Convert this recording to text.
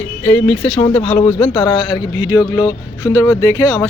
এই মিক্সের সম্বন্ধে ভালো বুঝবেন তারা আর কি ভিডিওগুলো সুন্দরভাবে দেখে আমার।